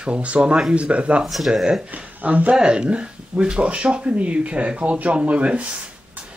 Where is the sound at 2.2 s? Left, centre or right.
Right.